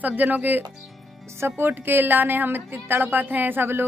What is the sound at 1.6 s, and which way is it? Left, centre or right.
A woman's voice, right.